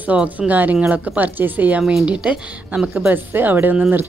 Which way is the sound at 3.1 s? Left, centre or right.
Right.